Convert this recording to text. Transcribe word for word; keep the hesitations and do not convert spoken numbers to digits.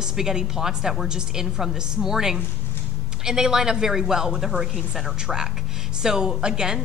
Spaghetti plots that were just in from this morning, and they line up very well with the Hurricane Center track. So again,